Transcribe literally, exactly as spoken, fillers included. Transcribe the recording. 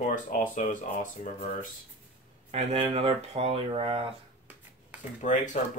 Course, also is awesome reverse. And then another Poliwrath. Some breaks are.